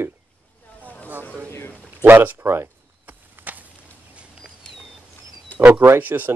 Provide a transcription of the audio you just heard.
Let us pray. O gracious and